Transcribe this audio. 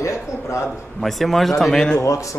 É comprado. Mas você manja também, né? Do Rock São